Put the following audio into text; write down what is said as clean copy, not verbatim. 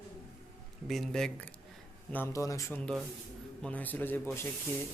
বিনব্যাগ নাম তো অনেক সুন্দর, মনে হয়েছিল যে বসে খেয়ে।